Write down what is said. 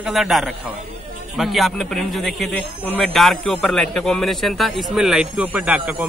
Colour dark रखा हुआ है। बाकी आपने प्रिंट जो देखे थे उनमें डार्क के ऊपर लाइट का कॉम्बिनेशन था, इसमें लाइट के ऊपर डार्क का।